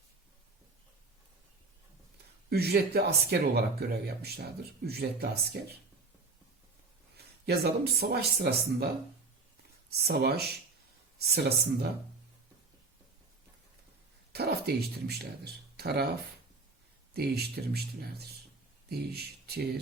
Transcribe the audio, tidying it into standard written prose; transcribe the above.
Ücretli asker olarak görev yapmışlardır. Ücretli asker. Yazalım. Savaş sırasında taraf değiştirmişlerdir. Taraf değiştirmişlerdir.